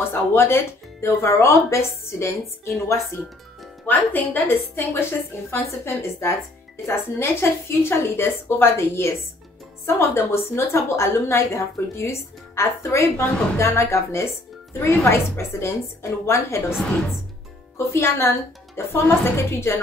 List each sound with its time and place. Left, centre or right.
0.1 s a woman's voice: left
3.8 s a woman's voice: left
17.7 s a woman's voice: left